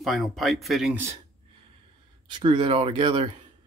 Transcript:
Final pipe fittings. Screw that all together.